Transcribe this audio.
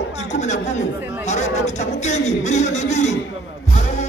11. Haroho Dr. Mugenyi, miliyoni 2. Haroho.